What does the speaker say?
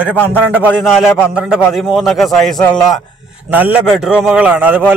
ഒരു 12 14 12 13 സൈസുള്ള നല്ല ബെഡ്റൂമുകളാണ്. അതുപോലെ.